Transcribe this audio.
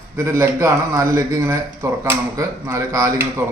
ഇതിന്റെ ലെഗാണ്. നാല് ലെഗ് ഇങ്ങനെ തുറക്കാം നമുക്ക്. നാല് കാലിങ്ങനെ തുറന്ന്.